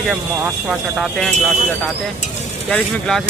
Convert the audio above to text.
है, मास्क वास्क हटाते हैं, ग्लासेस हटाते हैं। यार इसमें ग्लासेस।